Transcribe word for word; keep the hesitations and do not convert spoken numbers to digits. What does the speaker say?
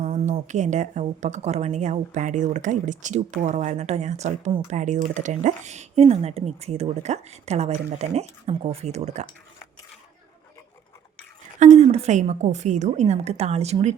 നോക്കി അതിന്റെ ഉപ്പൊക്കെ കുറവുണ്ടെങ്കിൽ ആ ഉപ്പ് ആഡ് ചെയ്ത് കൊടുക്കുക. ഇവിടെ ഇച്ചിരി ഉപ്പ് കുറവായിരുന്നു കേട്ടോ, ഞാൻ സ്വല്പം ഉപ്പ് ആഡ് ചെയ്ത് കൊടുത്തിട്ടുണ്ട്. ഇനി നന്നായിട്ട് മിക്സ് ചെയ്ത് കൊടുക്കുക. തിള വരുമ്പോൾ തന്നെ നമുക്ക് ഓഫ് ചെയ്ത് കൊടുക്കാം. അങ്ങനെ നമ്മുടെ ഫ്ലെയിമൊക്കെ ഓഫ് ചെയ്തു. ഇനി നമുക്ക് താളിച്ചും കൂടി.